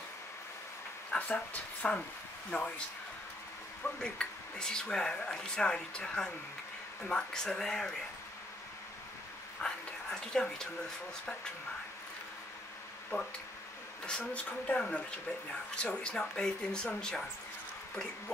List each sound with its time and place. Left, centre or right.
1.1 s speech: left
4.0 s speech: centre
9.6 s a sound: centre
13.1 s speech: left
14.3 s speech: left